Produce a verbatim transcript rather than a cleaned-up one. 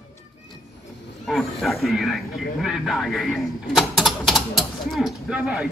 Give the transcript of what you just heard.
Od takiej ręki wydaje jęki. Dobra, ostatni raz. No, dawaj.